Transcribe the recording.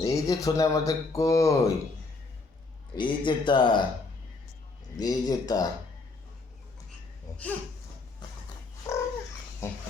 এই যে সোনার মধ্যে কই, এই যে তা, এই যে তা।